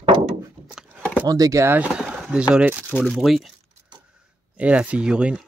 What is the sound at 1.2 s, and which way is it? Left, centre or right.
Speech, right.